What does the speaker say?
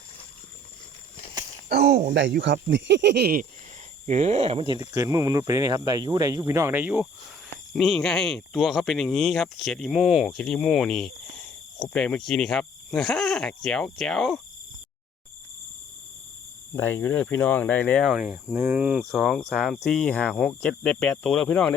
เอ้าได้อยู่ครับ นี่ เออมันจะเกินมือมนุษย์ไปเลยนะครับได้อยู่ได้อยู่พี่น้องได้อยู่ นี่ไง ตัวเขาเป็นอย่างนี้ครับเขียดอีโม่เขียดอีโม่นี่ คุบได้เมื่อกี้นี่ครับ แจ๋วแจ๋ว ได้อยู่เลยพี่น้องได้แล้วนี่หนึ่งสองสามสี่ห้าหกเจ็ดได้แปดตัวแล้วพี่น้อง